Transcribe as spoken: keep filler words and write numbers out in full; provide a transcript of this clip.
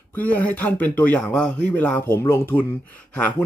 เพื่อให้ท่านเป็นตัวอย่างว่าเฮ้ยเวลาผมลงทุนหาหุ้น